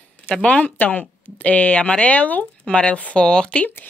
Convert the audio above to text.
Tá bom? Então, amarelo, amarelo forte.